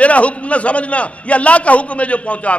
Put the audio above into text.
मेरा हुक्म न समझना, ये अल्लाह का हुक्म है जो पहुंचा।